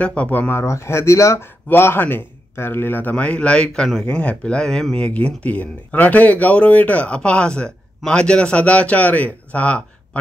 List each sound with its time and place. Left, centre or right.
0.0 s speech: centre
0.5 s speech: left
1.7 s speech: left